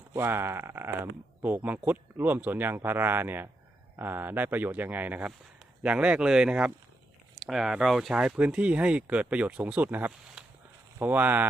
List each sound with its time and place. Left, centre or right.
0.1 s speech: right